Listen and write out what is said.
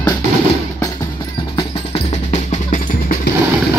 (no speech)